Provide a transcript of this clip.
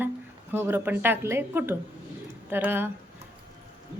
खोबरं पण टाकलंय कुठून. तर.